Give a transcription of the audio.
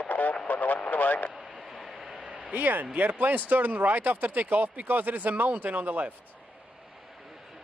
Approved, Condor 1 Kilo Mike. Ian, the airplanes turn right after takeoff because there is a mountain on the left.